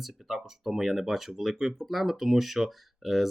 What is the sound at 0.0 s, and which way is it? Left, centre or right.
Speech, centre.